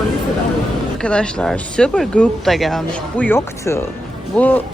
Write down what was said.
Arkadaşlar, Supergoop da gelmiş. Bu yoktu. Bu.